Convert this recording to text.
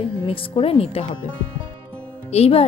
Mix করে নিতে হবে। এইবার।